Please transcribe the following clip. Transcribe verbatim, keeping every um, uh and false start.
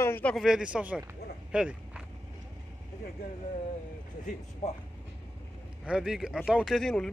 واش عطاكم في هذه الصافي؟ هذه هذه قال ثلاثين الصباح. هذه عطاو ثلاثين ولا؟